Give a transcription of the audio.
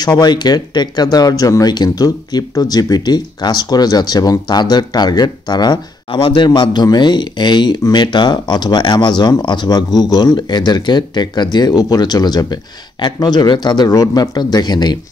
সবাইকে টেক্কা দেওয়ার জন্যই কিন্তু ক্রিপ্টো জিপিটি কাজ করে যাচ্ছে এবং তাদের টার্গেট তারা আমাদের মাধ্যমেই এই মেটা অথবা অ্যামাজন অথবা গুগল এদেরকে টেক্কা দিয়ে উপরে চলে যাবে। এক নজরে তাদের রোডম্যাপটা দেখে নেই।